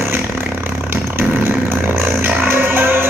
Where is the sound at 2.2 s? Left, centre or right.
Right.